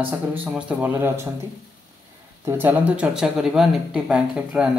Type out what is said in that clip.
ଆଶା କରିବି ସମସ୍ତେ ଭଲରେ ଅଛନ୍ତି। ତେବେ ଚାଲନ୍ତୁ ଚର୍ଚ୍ଚା କରିବା ନିଫ୍ଟି ବ୍ୟାଙ୍କ ନିଫ୍ଟିର।